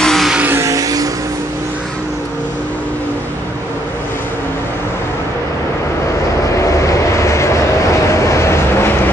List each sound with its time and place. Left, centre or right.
0.0 s vehicle: centre
0.6 s vehicle: right
6.9 s vehicle: left